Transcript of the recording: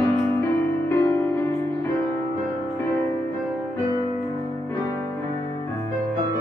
(no speech)